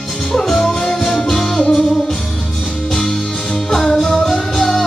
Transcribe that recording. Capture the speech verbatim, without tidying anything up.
Blue is blue. I'm all alone.